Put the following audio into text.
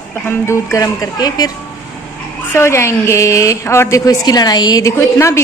हम दूध गर्म करके फिर सो जाएंगे। और देखो इसकी लड़ाई, देखो इतना।